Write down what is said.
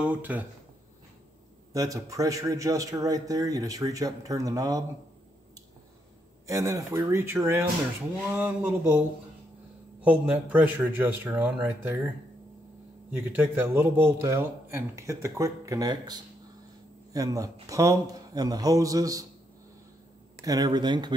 That's a pressure adjuster right there. You just reach up and turn the knob. And then if we reach around, there's one little bolt holding that pressure adjuster on right there. You could take that little bolt out and hit the quick connects, and the pump and the hoses and everything can be